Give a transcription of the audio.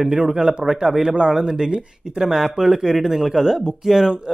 റെൻറ്റിന് കൊടുക്കാനുള്ള product available ആണെന്നുണ്ടെങ്കിൽ ഇത്തരം ആപ്പുകൾ കയറിയിട്ട് നിങ്ങൾക്കത് ബുക്ക് ചെയ്യാൻ.